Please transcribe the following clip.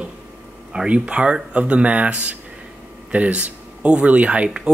Are you part of the mass that is overly hyped,